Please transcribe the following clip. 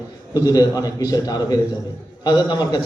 হুজুরের অনেক বিষয়টা আরো বেড়ে যাবে। হযরত আমার কাছে।